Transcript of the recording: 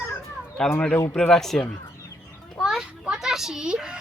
কারণ এটা উপরে রাখছি আমি। 85।